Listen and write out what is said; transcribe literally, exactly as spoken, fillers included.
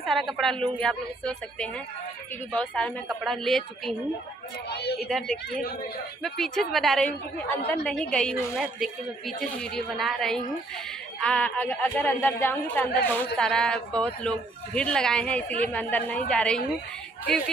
सारा कपड़ा लूँगी, आप लोग सोच सकते हैं क्योंकि बहुत सारा मैं कपड़ा ले चुकी हूँ। इधर देखिए मैं पीछे से बना रही हूँ क्योंकि अंदर नहीं गई हूँ मैं। देखिए मैं पीछे से वीडियो बना रही हूँ। अगर अंदर जाऊँगी तो अंदर बहुत सारा बहुत लोग भीड़ लगाए हैं, इसीलिए मैं अंदर नहीं जा रही हूँ क्योंकि।